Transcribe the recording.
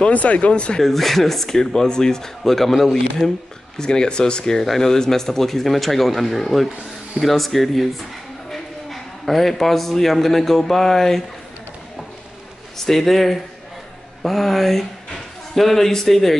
Go inside, go inside. Look at how scared Bosley is. Look, I'm going to leave him. He's going to get so scared. I know this is messed up. Look, he's going to try going under. Look, look at how scared he is. All right, Bosley, I'm going to go bye. Stay there. Bye. No, no, no, you stay there.